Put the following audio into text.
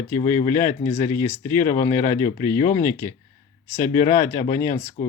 И выявлять незарегистрированные радиоприемники, собирать абонентскую.